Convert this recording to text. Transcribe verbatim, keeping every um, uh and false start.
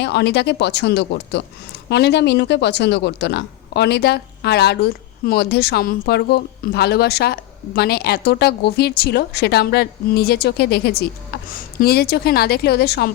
অনিদাকে পছন্দ করতো, অনিদা মিনুকে পছন্দ করতো না। অনিদা আর আরুর মধ্যে সম্পর্ক, ভালোবাসা মানে এতটা গভীর ছিল, সেটা আমরা নিজের চোখে দেখেছি। নিজের চোখে না দেখলে ওদের।